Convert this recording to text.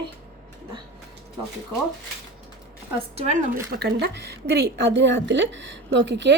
നോക്കിക്കോ. First one നമ്മളിപ്പോൾ കണ്ട ഗ്രീൻ, അതിനകത്തിൽ നോക്കിക്കേ.